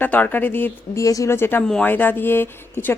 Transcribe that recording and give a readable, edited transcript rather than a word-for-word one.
তরকারি দিয়েছিল, যেটা ময়দা দিয়ে কিছু।